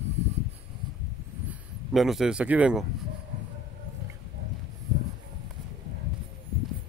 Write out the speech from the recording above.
Vean ustedes, aquí vengo.